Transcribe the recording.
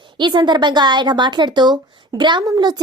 ఈ సందర్భంగా ఆయన మాట్లాడుతూ గ్రామంలో